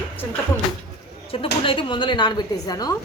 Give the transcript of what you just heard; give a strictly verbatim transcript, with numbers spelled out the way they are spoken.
చింతపండు చింతపండు అయితే ముందలే నానబెట్టేసాను.